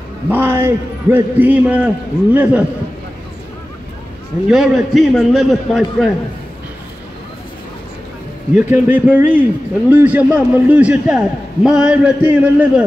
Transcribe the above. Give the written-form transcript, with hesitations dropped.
My Redeemer liveth. And your Redeemer liveth, my friend. You can be bereaved and lose your mum and lose your dad. My Redeemer liveth.